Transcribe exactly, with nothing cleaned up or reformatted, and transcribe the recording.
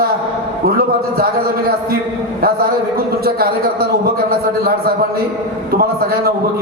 वडिलोपार्जित जागा जमिनी असतील, या साऱ्या विकून तुमच्या कार्यकर्त्यांना उभं करण्यासाठी लाड साहेबांनी तुम्हाला सगळ्यांना उभं केलं.